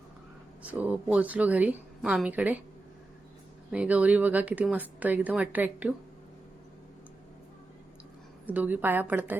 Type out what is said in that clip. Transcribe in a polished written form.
So पोहोचलो घरी मामीकडे. आणि गौरी बघा किती मस्त, एकदम अट्रॅक्टिव्ह. दोघी पाया पडतायत.